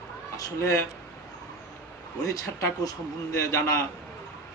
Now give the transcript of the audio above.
আসলে গণেশচাঁদ ঠাকুর সম্বন্ধে জানা।